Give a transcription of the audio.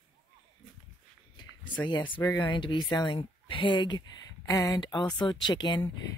So yes, we're going to be selling pig and also chicken.